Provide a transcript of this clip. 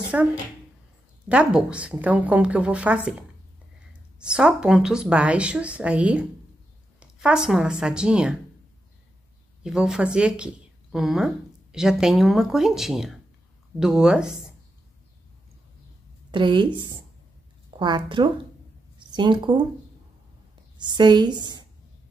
Da bolsa. Então, como que eu vou fazer? Só pontos baixos, aí, faço uma laçadinha e vou fazer aqui uma, já tenho uma correntinha, duas, três, quatro, cinco, seis,